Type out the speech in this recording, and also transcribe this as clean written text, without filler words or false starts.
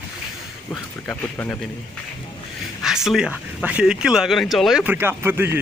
Wah, berkabut banget ini. Asli ya, lagi iki lah aku nang Colo ya berkabut iki.